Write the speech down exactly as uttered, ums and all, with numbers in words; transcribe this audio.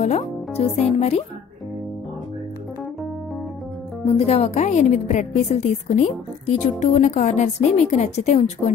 చూసేయండి మరి. ముందుగా ఒక ఎనిమిది బ్రెడ్ పీసులు తీసుకుని ఈ చుట్టూ ఉన్న కార్నర్స్ని మీకు నచ్చితే ఉంచుకోండి.